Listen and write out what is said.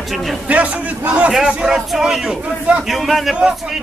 Те, що відбулося, Я працюю, і в мене посвідчення.